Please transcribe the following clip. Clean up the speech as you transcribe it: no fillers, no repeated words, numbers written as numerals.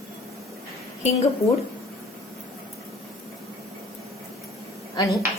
हिंगपूड आणि